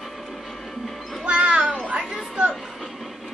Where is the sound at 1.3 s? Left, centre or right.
Right.